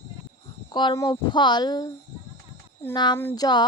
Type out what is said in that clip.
কর্মফল, নাম জপ।